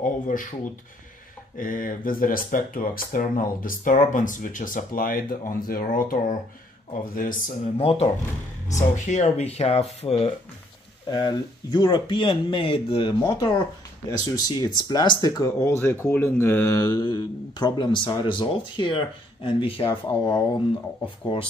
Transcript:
Overshoot with respect to external disturbance which is applied on the rotor of this motor. So here we have a European-made motor. As you see, it's plastic. All the cooling problems are resolved here, and we have our own, of course,